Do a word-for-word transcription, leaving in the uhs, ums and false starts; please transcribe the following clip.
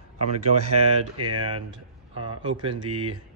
I'm gonna go ahead and uh, open the